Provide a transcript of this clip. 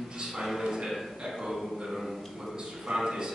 Just finally to echo a little bit on what Mr. Fonte said.